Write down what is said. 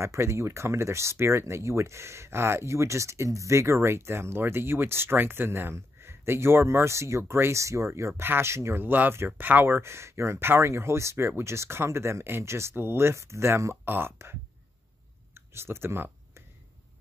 I pray that you would come into their spirit and that you would just invigorate them, Lord, that you would strengthen them, that your mercy, your grace, your passion, your love, your power, your empowering, your Holy Spirit would just come to them and just lift them up. Just lift them up.